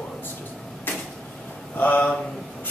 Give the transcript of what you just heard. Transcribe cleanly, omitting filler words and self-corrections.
It's just.